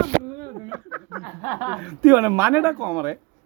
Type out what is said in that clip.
তুই মানে মানেটা কম রে।